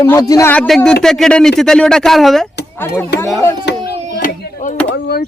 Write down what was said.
মর্জিনা অর্ধেক দূর থেকে কেটে নিচ্ছে, তাহলে ওটা কার হবে? ওই।